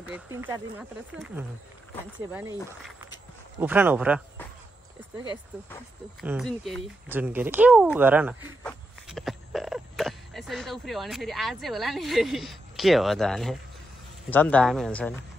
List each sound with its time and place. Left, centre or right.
0.1 s speech: centre
5.2 s speech: centre
6.2 s speech: centre
8.6 s a sound: centre
14.3 s speech: centre